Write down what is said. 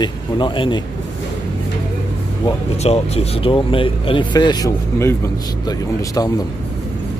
We're not any what they talk to you, so don't make any facial movements that you understand them.